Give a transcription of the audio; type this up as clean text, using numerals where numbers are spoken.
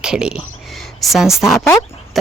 खेड़ी। संस्थापक।